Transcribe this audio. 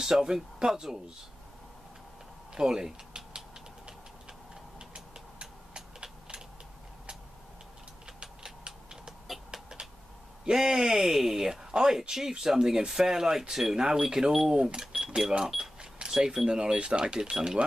Solving puzzles. Polly. Yay! I achieved something in Fairlight 2. Now we can all give up. Safe in the knowledge that I did something.